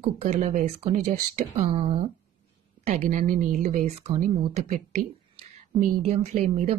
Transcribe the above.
కుక్కర్లో వేసుకొని జస్ట్ తగినన్ని నీళ్లు వేసుకొని మూత పెట్టి మీడియం ఫ్లేమ్ మీద.